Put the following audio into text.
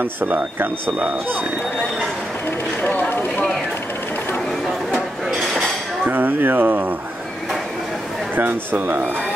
Cancela, cancela, si. Kanyo. Cancela.